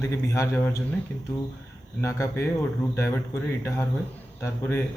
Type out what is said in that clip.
থেকে বিহার যাওয়ার জন্য, কিন্তু নাকা পেয়ে ও রুট ডাইভার্ট করে ইটাহার হয়ে তারপরে।